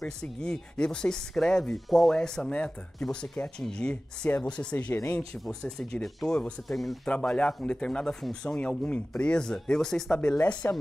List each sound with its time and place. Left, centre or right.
0.0 s speech: centre
7.1 s speech: centre
10.6 s speech: left